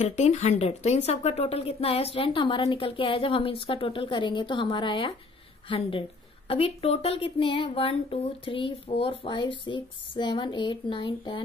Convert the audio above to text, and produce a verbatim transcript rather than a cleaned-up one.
thirteen hundred. तो इन सब का टोटल कितना आया स्टूडेंट हमारा निकल के आया, जब हम इसका टोटल करेंगे तो हमारा आया हंड्रेड। अब ये टोटल कितने हैं, one two three four five six seven eight nine ten.